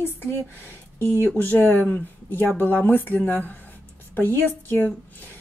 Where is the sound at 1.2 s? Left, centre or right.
Left.